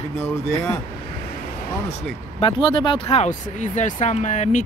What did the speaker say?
Know there, honestly. But what about house? Is there some